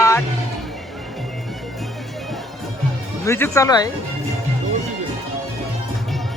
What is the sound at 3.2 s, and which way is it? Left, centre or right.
Speech, centre.